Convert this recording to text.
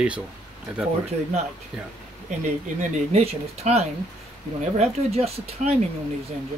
Diesel at that point. For it to ignite. Yeah. And then the ignition is timed. You don't ever have to adjust the timing on these engines.